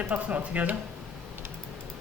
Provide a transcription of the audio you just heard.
박스는 어떻게 하죠?